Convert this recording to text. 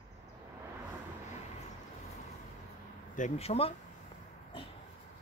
Denk schon mal.